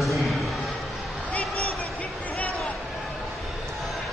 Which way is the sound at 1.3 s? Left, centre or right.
Left.